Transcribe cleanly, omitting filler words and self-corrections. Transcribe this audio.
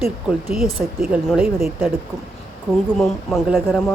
வீட்டிற்குள் தீய சக்திகள் நுழைவதை தடுக்கும். குங்குமம் மங்களகரமான.